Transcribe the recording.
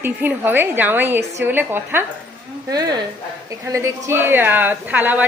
Tiffin হবে, জামাই এসছে বলে কথা। হ্যাঁ, এখানে দেখছি থালা।